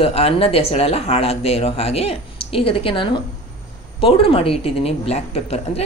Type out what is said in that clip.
ಅನ್ನದ ಎಸಳೆಲ್ಲ ಹಾಳಾಗದೇ ಇರೋ ಹಾಗೆ. ಈಗ ಅದಕ್ಕೆ ನಾನು ಪೌಡ್ರ್ ಮಾಡಿ ಇಟ್ಟಿದ್ದೀನಿ ಬ್ಲ್ಯಾಕ್ ಪೆಪ್ಪರ್, ಅಂದರೆ.